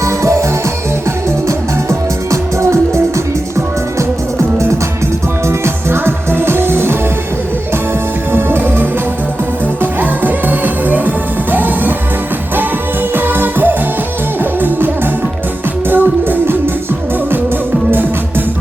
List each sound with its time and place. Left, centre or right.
0.0 s music: right
1.5 s music: right
5.5 s music: right
8.3 s music: right
13.1 s music: right
15.9 s music: right